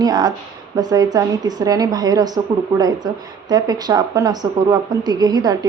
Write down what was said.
आत बसायचं आणि तिसऱ्याने बाहेर असं कुडकुडायचं. त्यापेक्षा आपण असं करू, आपण तिघेही दाटी.